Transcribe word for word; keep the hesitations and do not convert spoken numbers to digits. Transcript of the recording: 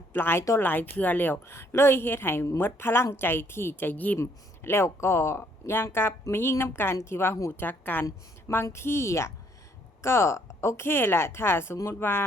หลายต่อหลายเทื่อแล้ว เลยเฮ็ดให้หมดพลังใจที่จะยิ้ม แล้วก็อย่างกับแม่หญิงนำกันที่ว่ารู้จักกัน บางทีอะ ก็โอเคแหละ ถ้าสมมุติว่า